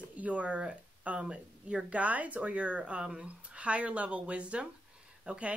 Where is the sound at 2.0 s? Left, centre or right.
Right.